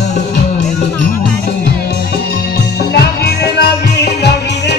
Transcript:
લાગી રે લાગી લાગી રે.